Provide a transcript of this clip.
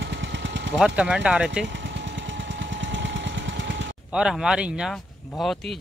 बहुत कमेंट आ रहे थे और हमारे यहाँ बहुत ही।